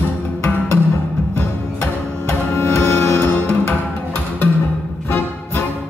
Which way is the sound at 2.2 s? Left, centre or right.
Left.